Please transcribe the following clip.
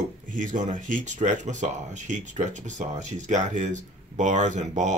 He's going to heat, stretch, massage, heat, stretch, massage. He's got his bars and ball.